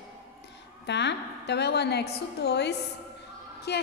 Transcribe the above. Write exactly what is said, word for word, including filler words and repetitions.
Tá? Então, é o anexo dois, que é